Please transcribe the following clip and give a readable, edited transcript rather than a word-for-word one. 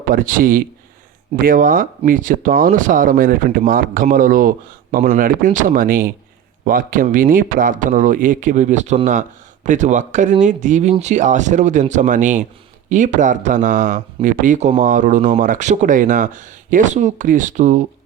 పరిచి దేవా, మీ చిత్తానుసారమైనటువంటి మార్గములలో మమ్మల్ని నడిపించమని వాక్యం విని ప్రార్థనలో ఏకీభవిస్తున్న ప్రతి ఒక్కరిని దీవించి ఆశీర్వదించమని ఈ ప్రార్థన మీ ప్రియకుమారుడును మా రక్షకుడైన యేసుక్రీస్తు.